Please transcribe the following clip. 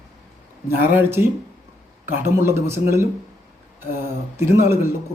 ഞായറാഴ്ചയും കടമുള്ള ദിവസങ്ങളിലും തിരുനാളുകളിലും.